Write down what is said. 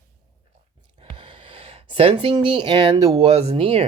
Sensing the end was near.